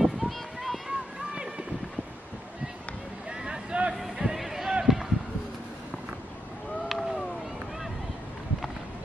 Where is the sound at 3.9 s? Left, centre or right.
Centre.